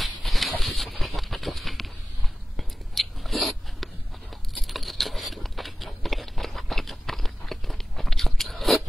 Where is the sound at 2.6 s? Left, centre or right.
Centre.